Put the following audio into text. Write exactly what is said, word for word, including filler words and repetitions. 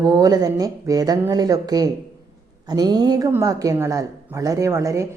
അതുപോലെ തന്നെ വേദങ്ങളിലൊക്കെ അനേകം വാക്യങ്ങളാൽ വളരെ വളരെ.